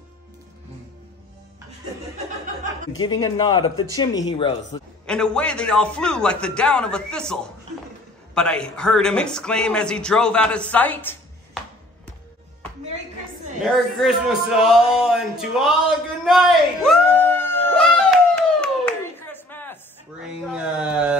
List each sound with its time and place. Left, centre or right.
3.0 s speech: centre
5.0 s speech: centre
8.4 s speech: centre
13.7 s speech: centre
16.3 s a sound: centre
20.5 s speech: centre